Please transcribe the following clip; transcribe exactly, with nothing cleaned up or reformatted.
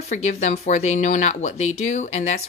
Forgive them, for they know not what they do. And that's